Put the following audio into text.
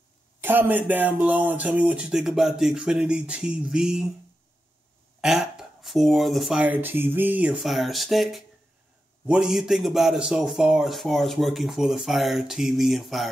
Comment down below and tell me what you think about the Xfinity TV app for the Fire TV and Fire Stick. What do you think about it so far as far as working for the Fire TV and Fire